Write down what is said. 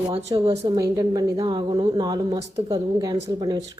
Watch ஹவர்ஸை maintain பண்ணி தான் ஆகணும். 4 மாதத்துக்கு அதுவும் கேன்சல் பண்ணி வச்சுருக்காங்க.